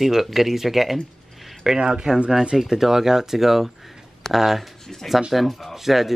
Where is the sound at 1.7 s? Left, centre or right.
Right.